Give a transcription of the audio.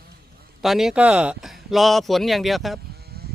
ตอนนี้ก็รอฝนอย่างเดียวครับ